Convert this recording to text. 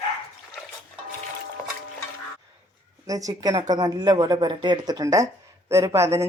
ഇത് ചിക്കനൊക്കെ നല്ലപോലെ പുരട്ടിയെടുത്തിട്ടുണ്ട്. ഇതൊരു 15